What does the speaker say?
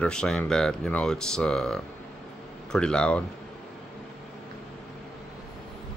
They're saying that, you know, it's pretty loud.